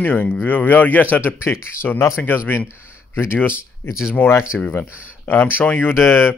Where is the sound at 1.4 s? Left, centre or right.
Left.